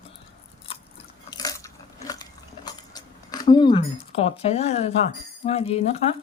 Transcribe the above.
กรอบใช้ได้เลยค่ะ ง่ายดีนะคะ